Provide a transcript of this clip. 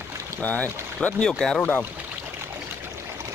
Đấy, rất nhiều cá rô đồng.